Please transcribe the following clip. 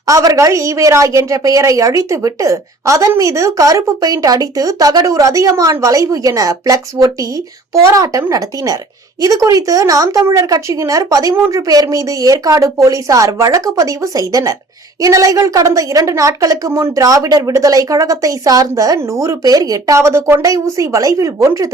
அவர்கள் ஈவேரா என்ற பெயரை அழித்துவிட்டு அதன் மீது கருப்பு பெயிண்ட் அடித்து தகடூர் அதியமான் வளைவு என பிளக்ஸ் ஒட்டி போராட்டம் நடத்தினர். இதுகுறித்து நாம் தமிழர் கட்சியினர் 13 பேர் மீது ஏற்காடு போலீசார் வழக்கு பதிவு செய்தனர். இந்நிலையில் கடந்த 2 நாட்களுக்கு முன் திராவிடர் விடுதலை கழகத்தை சார்ந்த 100 பேர் 8வது கொண்டை ஊசி வளைவில் ஒன்று.